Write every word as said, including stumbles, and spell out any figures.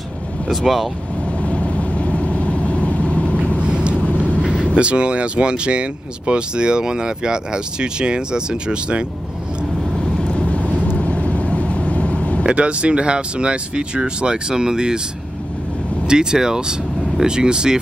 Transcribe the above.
as well. This one only has one chain as opposed to the other one that I've got that has two chains. That's interesting. It does seem to have some nice features, like some of these details, as you can see.